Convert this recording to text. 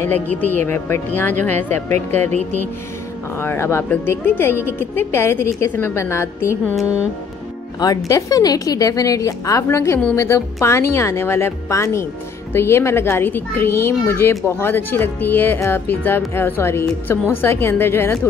लगी थी। ये मैं पट्टियाँ जो हैं सेपरेट कर रही थी और अब आप लोग देखते जाइए कि कितने प्यारे तरीके से मैं बनाती हूँ। और डेफिनेटली आप लोगों के मुंह में तो पानी आने वाला है, पानी। तो ये मैं लगा रही थी क्रीम, मुझे बहुत अच्छी लगती है पिज़्ज़ा सॉरी समोसा के अंदर जो है ना।